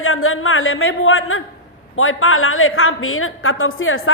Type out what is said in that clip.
จำเดือนมาแล้วไม่บวชนะ ปล่อยปละละเลยข้ามปีนะ ก็ต้องเสีย